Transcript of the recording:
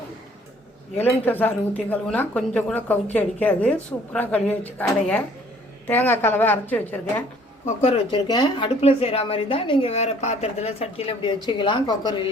எலுமிச்சை சாறு ஊற்றி கழுவுனா கொஞ்சம் கூட கவுச்சி அடிக்காது. சூப்பராக கழுவி வச்சு காடையை தேங்காய் கலவை அரைச்சி வச்சுருக்கேன். குக்கர் வச்சுருக்கேன். அடுப்பில் செய்கிற மாதிரி தான் நீங்கள் வேறு பாத்திரத்தில் சட்டியில் இப்படி வச்சுக்கலாம். குக்கர்.